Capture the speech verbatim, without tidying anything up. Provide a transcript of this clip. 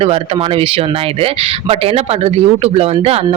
வருத்தமான விஷயம் தான் இது. பட் என்ன பண்ணுறது, யூடியூப்பில் வந்து அந்த.